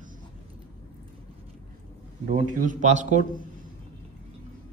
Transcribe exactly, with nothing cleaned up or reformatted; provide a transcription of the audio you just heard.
Don't use passcode.